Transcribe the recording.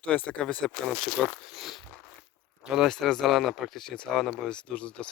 To jest taka wysepka na przykład. Ona jest teraz zalana praktycznie cała, no bo jest dosyć.